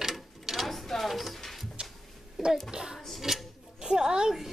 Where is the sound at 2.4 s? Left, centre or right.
Centre; by 4.3 s right.